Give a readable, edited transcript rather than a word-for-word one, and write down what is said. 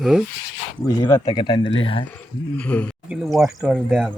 ওই হেবার তাকে টাইম দিলে হ্যাঁ। কিন্তু ওয়াশ টোয়াশ দেওয়া।